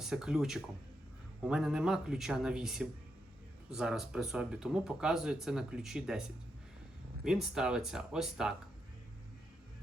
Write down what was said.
Ключиком. У мене нема ключа на 8 зараз при собі, тому показую це на ключі 10. Він ставиться ось так.